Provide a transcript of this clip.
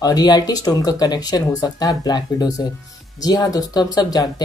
और reality stone का connection हो सकता है ब्लैक विडो से। जी हाँ दोस्तों, हम सब जानते